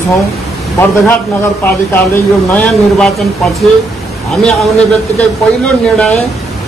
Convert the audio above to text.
छौँ। बर्दघाट नगरपालिकाले यो नयाँ निर्वाचनपछि हामी आउने बित्तिकै पहिलो निर्णय।